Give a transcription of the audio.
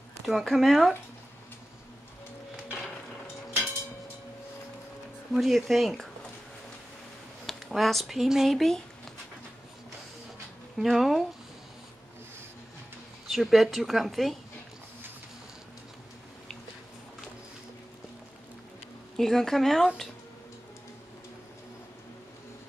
Do you want to come out? What do you think? Last pee, maybe? No? Is your bed too comfy? You gonna come out?